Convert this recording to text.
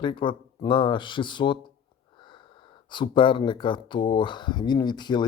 Наприклад, на 600 суперника, то він відхилить.